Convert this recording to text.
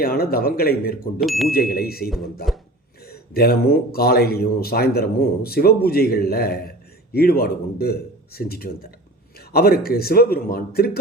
தவங்களை மேற்கொண்டு பூஜைகளை செய்து வந்தார். தினமும் காலையிலையும் சாயந்தரமும் சிவபூஜைகளில் ஈடுபாடு கொண்டு செஞ்சுட்டு வந்தார். அவருக்கு சிவபெருமான்.